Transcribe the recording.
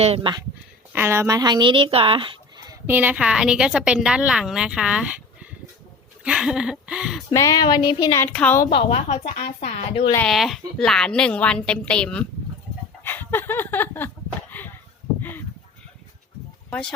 เดินมา อ่ะเรามาทางนี้ดีกว่า นี่นะคะ อันนี้ก็จะเป็นด้านหลังนะคะ แม่วันนี้พี่นัทเขาบอกว่าเขาจะอาสาดูแลหลาน1 วันเต็มๆ ว่า